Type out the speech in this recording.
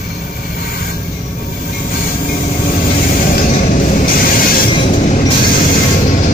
(no speech)